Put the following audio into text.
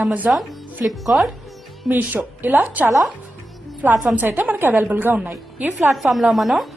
Amazon, Flipkart, Meesho ఇలా చాలా platforms అయితే మనకి అవైలబుల్ గా ఉన్నాయి. ఈ ప్లాట్ఫామ్ లో మనం